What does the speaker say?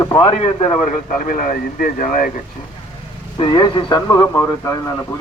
பாரிவேந்தர் அவர்கள் தலைமையிலான இந்திய ஜனநாயக கட்சி, திரு ஏ.சி. சண்முகம் அவர்கள் தலைமையிலான.